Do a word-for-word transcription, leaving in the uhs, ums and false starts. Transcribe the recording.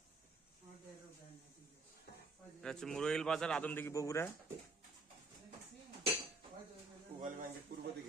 এটা হচ্ছে মুরইল বাজার, আদমদিঘি, বগুড়া। পূবালী ব্যাংকের পূর্ব দিকে।